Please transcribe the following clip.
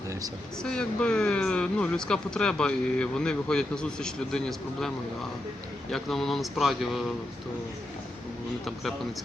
Да і все. Це якби, ну, людська потреба, і вони виходять на зустріч людині з проблемою, а як нам воно насправді, то вони там крепко не цікавляться.